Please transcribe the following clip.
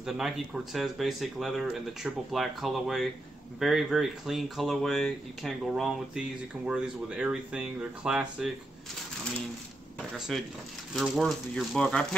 The Nike Cortez Basic Leather in the triple black colorway. Very, very clean colorway. You can't go wrong with these. You can wear these with everything. They're classic. I mean, like I said, they're worth your buck.